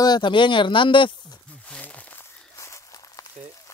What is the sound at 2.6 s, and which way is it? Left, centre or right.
Walk, left.